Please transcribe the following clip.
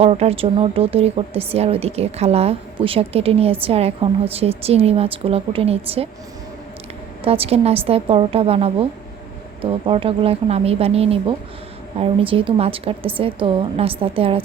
পরোটার জন্য ডো তৈরি করতেছি, আর ওইদিকে খালা পুঁইশাক কেটে নিয়েছে, আর এখন হচ্ছে চিংড়ি মাছগুলো কুটে নিচ্ছে। তো আজকের নাস্তায় পরোটা বানাবো, তো পরোটাগুলো এখন আমিই বানিয়ে নিব। আর উনি যেহেতু মাছ কাটতেছে, তো নাস্তাতে আর।